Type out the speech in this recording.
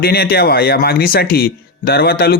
देण्यात यावा या मागणीसाठी दारव्हा तालुक्यात.